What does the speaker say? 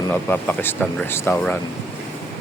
Of a Pakistan restaurant.